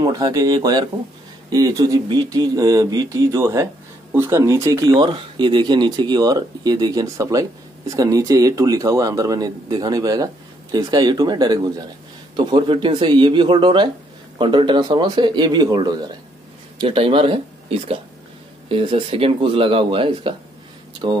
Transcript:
उठा के एक वायर को ये HOG BT जो है उसका नीचे की ओर, ये देखिए नीचे की ओर, ये देखिए सप्लाई, इसका नीचे A2 लिखा हुआ है, अंदर में नहीं दिखा नहीं पाएगा, तो इसका A2 में डायरेक्ट घुस जा रहा है। तो 415 से ये भी होल्ड हो रहा है, कंट्रोल ट्रांसफार्मर से ये भी होल्ड हो जा रहा है। ये टाइमर है इसका, ये जैसे सेकंड कुछ लगा हुआ है इसका। तो।